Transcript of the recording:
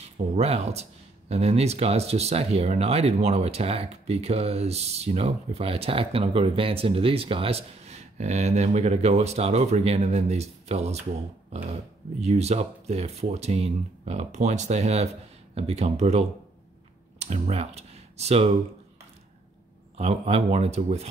or rout. And then these guys just sat here, and I didn't want to attack because, you know, if I attack, then I've got to advance into these guys, and then we've got to go start over again, and then these fellas will use up their 14 points they have and become brittle and rout. So I wanted to